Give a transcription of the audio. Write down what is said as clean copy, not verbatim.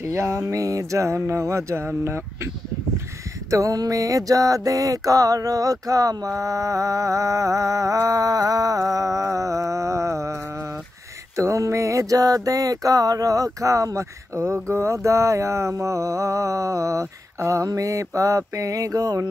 আমি জানা জানা। তুমি যদি করো ক্ষমা, তুমি যদি করো ক্ষমা ও গো দয়াময়, আমি পাপী।